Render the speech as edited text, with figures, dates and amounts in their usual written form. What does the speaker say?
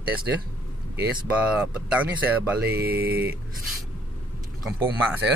Test dia. Okay, sebab petang ni saya balik kampung mak saya.